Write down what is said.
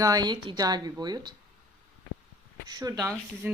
Gayet ideal bir boyut. Şuradan sizin